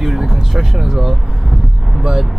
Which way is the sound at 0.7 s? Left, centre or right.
Centre.